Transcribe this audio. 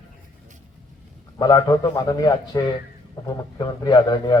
मला आठवतं, माननीय आजचे उपमुख्यमंत्री आदरणीय.